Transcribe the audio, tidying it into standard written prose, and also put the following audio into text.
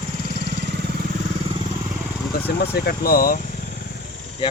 ఇంత సింహ చీకట్లో.